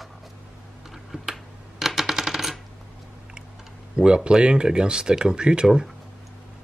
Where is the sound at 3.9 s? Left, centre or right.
Centre.